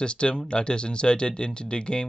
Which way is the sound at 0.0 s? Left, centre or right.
Left.